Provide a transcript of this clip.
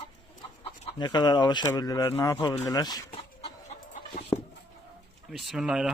Ne kadar alışabildiler, ne yapabildiler. Bismillahirrahmanirrahim.